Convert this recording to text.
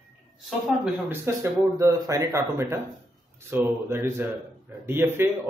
So far we have discussed about the finite automata. So that is a DFA.